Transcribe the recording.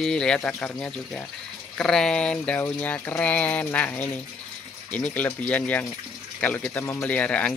Lihat akarnya juga keren, daunnya keren. Nah, ini kelebihan yang kalau kita memelihara.